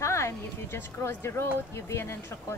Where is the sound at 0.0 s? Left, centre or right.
Left.